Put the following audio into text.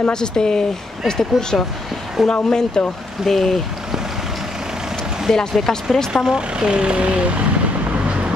Además, este curso un aumento de las becas préstamo que.